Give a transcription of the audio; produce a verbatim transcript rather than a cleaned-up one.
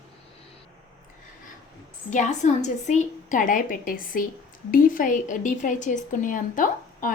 Gas on చేసి కడాయి పెట్టేసి deep fry deep fry చేసుకునే అంత.